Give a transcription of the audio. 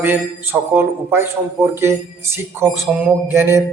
সকল উপায় সম্পর্কে শিক্ষক সম্যক জ্ঞানের।